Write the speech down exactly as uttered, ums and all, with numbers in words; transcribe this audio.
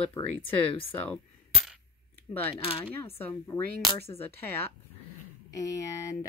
Slippery too. So, but uh, yeah, so ring versus a tap. And